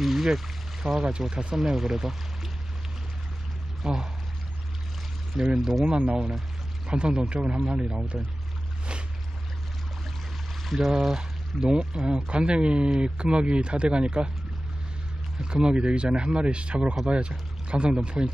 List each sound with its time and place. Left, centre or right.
0.0 s a sound: centre
0.8 s speech: centre
3.8 s speech: centre
5.6 s speech: centre
5.9 s speech: right
10.6 s a sound: centre
11.0 s speech: centre
11.6 s speech: centre
15.5 s speech: right